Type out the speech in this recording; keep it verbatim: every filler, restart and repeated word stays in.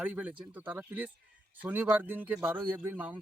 হারিয়ে ফেলেছেন, তো তারা প্লিজ শনিবার দিনকে বারোই এপ্রিল মামুন।